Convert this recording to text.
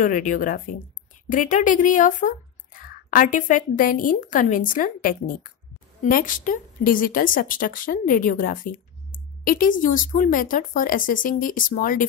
Radiography. Greater degree of artifact than in conventional technique. Next, digital subtraction radiography. It is useful method for assessing the small